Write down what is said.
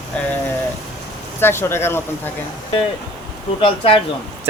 400 টাকার মতন থাকে। টোটাল 4 জন।